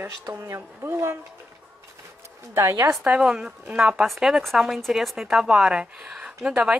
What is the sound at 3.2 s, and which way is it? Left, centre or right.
Speech, centre.